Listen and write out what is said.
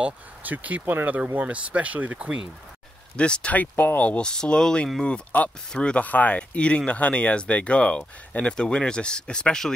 To keep one another warm, especially the queen. This tight ball will slowly move up through the hive, eating the honey as they go. And if the winter's especially